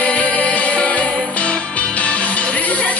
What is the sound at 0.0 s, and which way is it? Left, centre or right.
Music, left.